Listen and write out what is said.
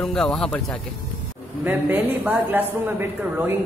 करूंगा वहां पर जाके। मैं पहली बार क्लासरूम में बैठकर व्लॉगिंग।